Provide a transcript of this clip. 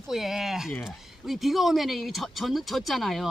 예. 예. 비가 오면 젖잖아요.